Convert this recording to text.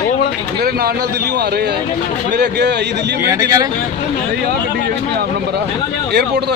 میرے نال نال دلیوں آ رہے آ، میرے اگے آئی دلی، میں دلی نہیں۔ آہ گڈی جیہڑی پنجاب نمبر آ، ایئرپورٹ توں۔